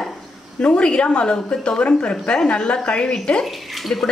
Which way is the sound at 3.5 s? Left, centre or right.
Centre.